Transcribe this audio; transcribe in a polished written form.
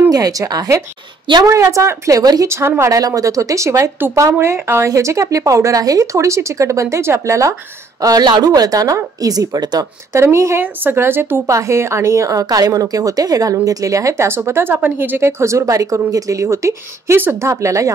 घ्यायचे आहेत. यामुळे याचा फ्लेवरही छान वाढायला मदत होते. शिवाय तुपामुळे हे जे काही आपली पावडर आहे ही थोडीशी चिकट बनते, जे आपल्याला लाडू वळताना इझी पडतं. तर मी हे सगळं जे तूप आहे आणि काळे मनुके होते हे घालून घेतलेले आहे. त्यासोबतच आपण ही जी काही खजूर बारीक करून घेतलेली होती ही सुद्धा आपल्याला.